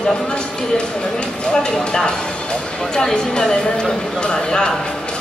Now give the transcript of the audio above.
순환시키는 저녁을 축하드립니다. 2020년에는 농구뿐 아니라.